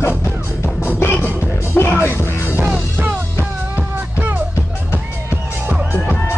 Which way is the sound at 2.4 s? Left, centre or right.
Right.